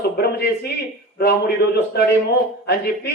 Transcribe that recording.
శుభ్రం చేసి రాముడు ఈ రోజు వస్తాడేమో అని చెప్పి.